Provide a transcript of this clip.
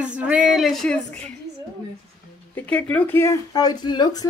Really, she's the cake. Look here how it looks.